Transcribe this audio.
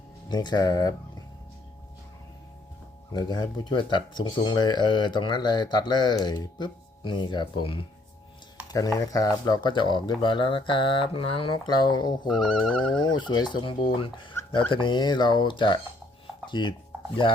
นี่ครับ เราจะให้ผู้ช่วยตัดสูงๆเลย เออ ตรงนั้นเลยตัดเลยปึ๊บนี่ครับผม แค่นี้นะครับ เราก็จะออกเรียบร้อยแล้วนะครับน้องนกเราโอ้โห สวยสมบูรณ์ แล้วทีนี้เราจะ ฉีดยา